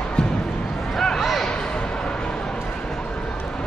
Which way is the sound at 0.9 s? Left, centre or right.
Centre.